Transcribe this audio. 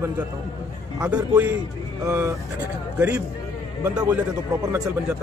बन जाता हूँ। अगर कोई गरीब बंदा बोल जाता है तो प्रॉपर नक्सल बन जाता।